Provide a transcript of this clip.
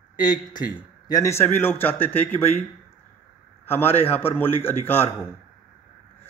एक थी, यानी सभी लोग चाहते थे कि भाई हमारे यहाँ पर मौलिक अधिकार हो।